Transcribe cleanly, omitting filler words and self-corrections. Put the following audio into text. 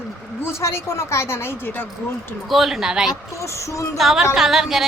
বুঝারই কোনো কায়দা নাই যেটা গোল্ড না। গোল্ড না, রাইট। এত সুন্দর। আবার কালার।